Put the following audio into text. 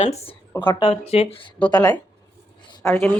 Friends, ওর ঘরটা হচ্ছে দোতলায়, আর এই যে।